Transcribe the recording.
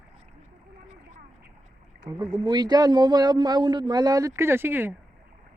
Huwag kang umuwi dyan. Maunod, malalot ka dyan. Sige.